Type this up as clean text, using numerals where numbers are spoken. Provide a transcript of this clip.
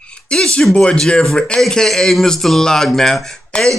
It's your boy Jeffrey, aka Mr. Lockdown,